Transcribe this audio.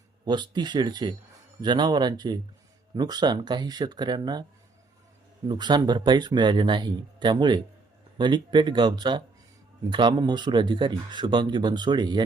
वस्ती शेडचे, जनावरांचे नुकसान, काही शेतकऱ्यांना नुकसान भरपाईच मिळाली नाही. त्यामुळे मलिकपेठ गावचा ग्राम महसूल अधिकारी शुभांगी बनसोडे.